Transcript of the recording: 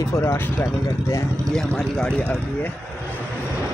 4 hours travel करते हैं। ये हमारी गाड़ी आ गई है।